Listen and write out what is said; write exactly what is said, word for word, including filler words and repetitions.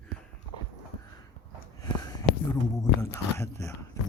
이런 부분들 다 했어요.